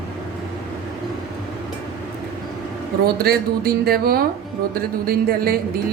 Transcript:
রোদ্রে দুদিন দেব। রোদ্রে দুদিন দিলে।